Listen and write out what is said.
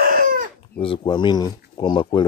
Huwezi kuamini kwamba kweli.